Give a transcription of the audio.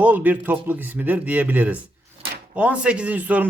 Bol bir topluluk ismidir diyebiliriz. 18. Sorumuz.